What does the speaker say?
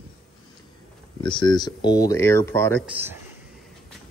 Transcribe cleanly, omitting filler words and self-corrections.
This is Old Air Products.